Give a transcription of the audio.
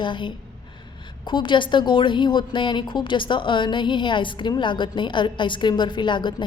आहे. खूप जास्त गोडही होत नाही आणि खूप जास्त अळणही हे आईस्क्रीम लागत नाही, आईस्क्रीम बर्फी लागत नाही.